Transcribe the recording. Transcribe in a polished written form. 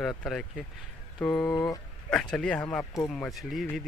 तरह के। तो चलिए हम आपको मछली भी।